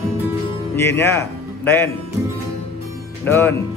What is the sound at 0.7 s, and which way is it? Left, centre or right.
Speech, centre.